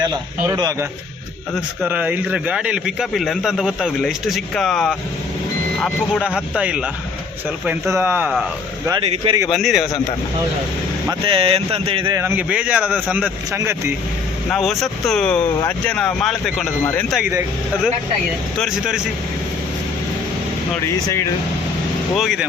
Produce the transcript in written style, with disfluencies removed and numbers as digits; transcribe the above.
ಅಲ್ಲ ಹೊರಡುವಾಗ. ಅದಕ್ಕೋಸ್ಕರ ಇಲ್ಲದ್ರೆ ಗಾಡಿಯಲ್ಲಿ ಪಿಕಪ್ ಇಲ್ಲ, ಎಂತ ಅಂತ ಗೊತ್ತಾಗುದಿಲ್ಲ. ಇಷ್ಟು ಚಿಕ್ಕ ಅಪ್ಪು ಕೂಡ ಹತ್ತ ಇಲ್ಲ. ಸ್ವಲ್ಪ ಎಂಥದ ಗಾಡಿ ರಿಪೇರಿಗೆ ಬಂದಿದೆ ವಸಂತಣ್ಣ. ಮತ್ತೆ ಎಂತ ಅಂತ ಹೇಳಿದರೆ, ನಮಗೆ ಬೇಜಾರಾದ ಸಂಗತಿ, ನಾವು ಹೊಸತ್ತು ಅಜ್ಜನ ಮಾಲೆ ತೆಕ್ಕೊಂಡದ್ದು ಮಾರ. ಎಂತಾಗಿದೆ ಅದು? ಕಟ್ಟಾಗಿದೆ. ತೋರಿಸಿ ತೋರಿಸಿ. ನೋಡಿ, ಈ ಸೈಡ್ ಹೋಗಿದೆ.